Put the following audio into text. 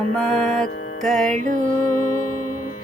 ಮಕ್ಕಳು.